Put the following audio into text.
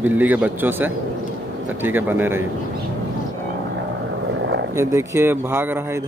बिल्ली के बच्चों से। तो ठीक है, बने रहिए। ये देखिए भाग रहा है इधर।